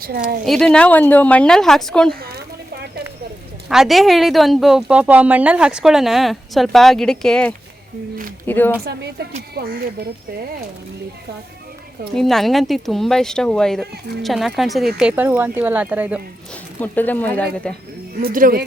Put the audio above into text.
ಇದನ್ನ ಒಂದು ಮಣ್ಣಲ್ಲಿ ಹಾಕ್ಸ್ಕೊಂಡು, ಅದೇ ಹೇಳಿದ್ದು, ಒಂದು ಮಣ್ಣಲ್ಲಿ ಹಾಕ್ಸ್ಕೊಳ್ಳೋಣ ಸ್ವಲ್ಪ ಗಿಡಕ್ಕೆ ಇದು. ಸಮೇತ ಕಿತ್ಕೊ, ಹಂಗೆ ಬರುತ್ತೆ ಒಂದು. ಇದು ನನಗಂತೂ ತುಂಬ ಇಷ್ಟ ಹೂವು ಇದು. ಚೆನ್ನಾಗಿ ಕಾಣಿಸುತ್ತೆ. ಇದು ಪೇಪರ್ ಹೂವು ಅಂತೀವಲ್ಲ, ಆ ಥರ ಇದು. ಮುಟ್ಟಿದ್ರೆ ಇದಾಗುತ್ತೆ. ಮುದ್ರೆ.